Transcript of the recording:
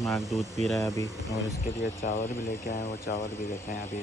Mark दूध P रहा है अभी, और इसके लिए चावल भी लेके आए हैं, वो चावल भी देखें अभी।